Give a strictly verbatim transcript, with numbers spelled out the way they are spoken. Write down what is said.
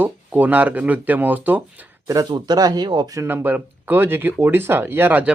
कोणार्क नृत्य महोत्सव. तर याचं उत्तर आहे ऑप्शन नंबर क, जे की ओडिसा या राज्या.